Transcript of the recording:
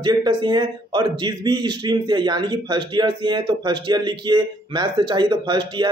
Subject से हैं और जिस भी स्ट्रीम से है, यानी कि फर्स्ट ईयर से हैं तो फर्स्ट ईयर लिखिए, मैथ्स से चाहिए तो फर्स्ट ईयर।